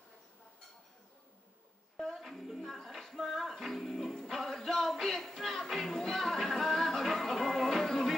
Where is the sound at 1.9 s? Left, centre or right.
Centre.